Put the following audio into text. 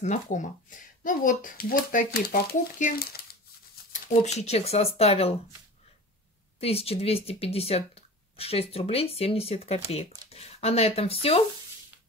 Знакомо. Ну вот, вот такие покупки. Общий чек составил 1256 рублей 70 копеек. А на этом все.